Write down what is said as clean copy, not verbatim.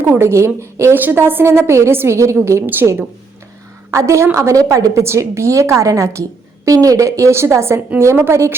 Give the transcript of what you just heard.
കൂടുകയും യേശുദാസൻ എന്ന പേര് സ്വീകരിക്കുകയും ചെയ്തു. അദ്ദേഹം അവനെ പഠിപ്പിച്ച് BA കാരനാക്കി. പിന്നീട് യേശുദാസൻ നിയമപരീക്ഷ.